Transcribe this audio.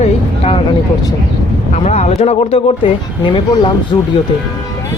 টানাটানি করছে। আমরা আলোচনা করতে করতে নেমে পড়লাম জুডিওতে।